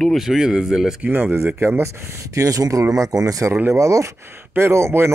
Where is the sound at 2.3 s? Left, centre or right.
Right.